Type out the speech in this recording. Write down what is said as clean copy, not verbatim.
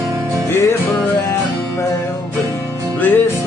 If right now, baby, listen.